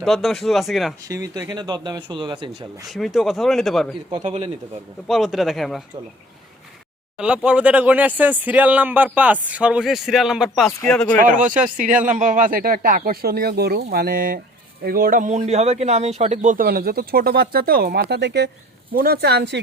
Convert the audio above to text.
দরদামের সুযোগ আছে কিনা? সীমিত, এখানে দরদামের সুযোগ আছে ইনশাল্লাহ। সীমিত কথা বলে নিতে পারবে। কথা বলে নিতে পারবো। তো পরবর্তীটা দেখাই আমরা। চলো। আল্লাহ, পরবর্তী এটা গণে আসছে সিরিয়াল নাম্বার 5, সর্বশেষ সিরিয়াল নাম্বার 5। কি জাতের গরু এটা? সর্বশেষ সিরিয়াল নাম্বার 5, এটা একটা আকর্ষণীয় গরু। মানে এই গরুটা মুন্ডি হবে কিনা আমি সঠিক বলতে পারি না, যেহেতু ছোট বাচ্চা তো মাথা থেকে মনে হচ্ছে আংশিক।